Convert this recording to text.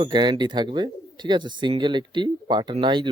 Guarantee থাকবে, ঠিক আছে। সিঙ্গেল একটি পাটনাই।